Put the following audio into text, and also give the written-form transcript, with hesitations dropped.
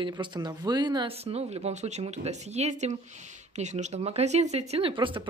Просто на вынос. Ну, в любом случае, мы туда съездим. Мне еще нужно в магазин зайти, ну и просто.